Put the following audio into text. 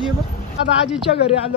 आता आजीच्या घरी आलो.